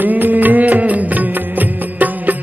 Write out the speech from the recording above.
(no speech)